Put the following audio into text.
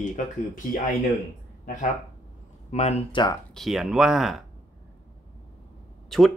ก็คือ PI 1นะครับ มันจะเขียนว่า ชุด